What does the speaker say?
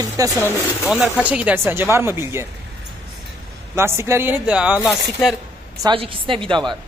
Sonra onlar kaça gider sence? Var mı bilgi? Lastikler yeni de lastikler sadece ikisine vida var.